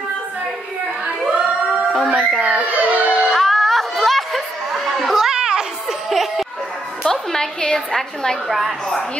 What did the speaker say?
Oh my God. Oh, bless! Bless! Both of my kids acting like brats. You